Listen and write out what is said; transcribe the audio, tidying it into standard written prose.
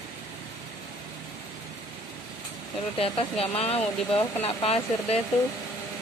Kalau di atas nggak mau, di bawah kena pasir deh tuh.